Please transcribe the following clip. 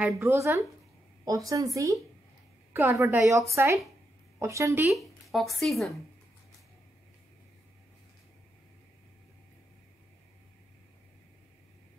Hydrogen, option C carbon dioxide, option D oxygen.